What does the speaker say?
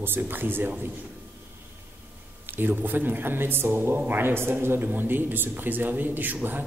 Pour se préserver. Et le prophète Mohammed sallallahu alayhi wa sallam nous a demandé de se préserver des shubhat.